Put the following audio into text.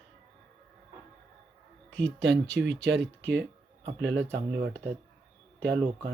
की त्यांचे विचार इतके आपल्याला चांगले वाटतात. त्या.